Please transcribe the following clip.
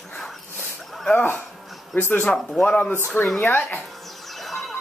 Ugh. At least there's not blood on the screen yet.